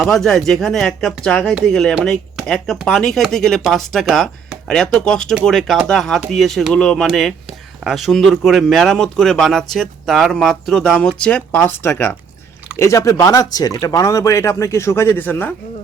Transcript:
ভাবা যায় যেখানে এক কাপ চা খাইতে গেলে, মানে এক কাপ পানি খাইতে গেলে 5 টাকা, আর এত কষ্ট করে কাদা হাতিয়ে সেগুলো মানে সুন্দর করে মেরামত করে বানাচ্ছে, তার মাত্র দাম হচ্ছে 5 টাকা। এই যে আপনি বানাচ্ছেন, এটা বানানোর পরে এটা আপনি কি শুকাইতে দিচ্ছেন না?